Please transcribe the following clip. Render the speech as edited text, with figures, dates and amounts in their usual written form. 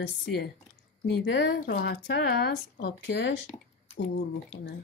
بررسی میوه راحت‌تر از آبکش عبور بکنه.